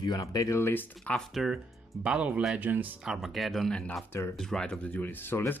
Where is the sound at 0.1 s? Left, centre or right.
Left.